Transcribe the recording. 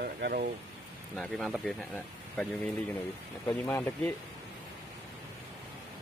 Karo. Nah, kuwi mantep ya nek banyu mili ngono kuwi. Nek banyu mandek iki.